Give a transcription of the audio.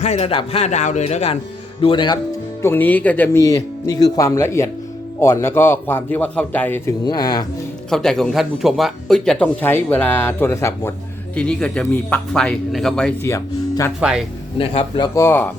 ให้ระดับ 5 ดาวเลยแล้วกันดูนะครับ ตรงนี้ก็จะมีนี่คือความละเอียดอ่อนแล้วก็ความที่ว่าเข้าใจถึง เข้าใจของท่านผู้ชมว่าเอ้ยจะต้องใช้เวลาโทรศัพท์หมด ทีนี้ก็จะมีปลั๊กไฟนะครับ ไว้เสียบชาร์จไฟนะครับ แล้วก็